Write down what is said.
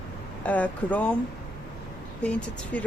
Chrome, Painted.